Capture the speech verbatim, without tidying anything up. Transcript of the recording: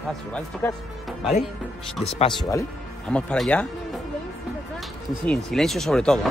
Despacio, ¿vale, chicas? ¿Vale? Despacio, ¿vale? Vamos para allá. En silencio, papá. Sí, sí, en silencio sobre todo, ¿eh?